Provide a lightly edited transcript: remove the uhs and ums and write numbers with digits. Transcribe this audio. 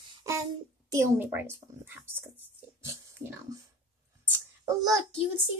And the only brightest one in the house, because, you know. Oh, look, you can see.